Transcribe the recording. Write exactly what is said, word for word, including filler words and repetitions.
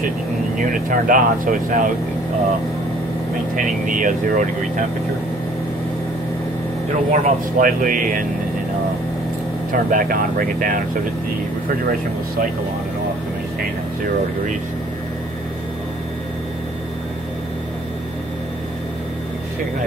Unit turned on, so it's now uh, maintaining the uh, zero degree temperature. It'll warm up slightly and, and uh, turn back on, bring it down, so that the refrigeration will cycle on and off to maintain that zero degrees.